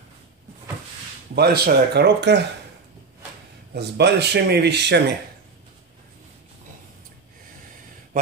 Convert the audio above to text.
Большая коробка с большими вещами.